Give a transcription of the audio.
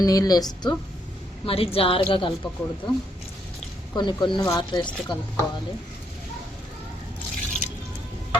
నీళ్ళు వేస్తూ, మరి జారుగా కలపకూడదు, కొన్ని కొన్ని వాటర్ వేస్తూ కలుపుకోవాలి.